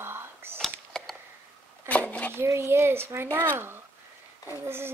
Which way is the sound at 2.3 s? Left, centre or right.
Right.